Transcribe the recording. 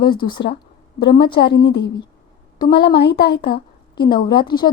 दिवस दुसरा, ब्रह्मचारिणी देवी. तुम्हाला माहीत आहे का की नवरात्रीच्या